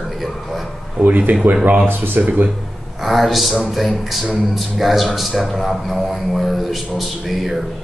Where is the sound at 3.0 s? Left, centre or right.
Centre.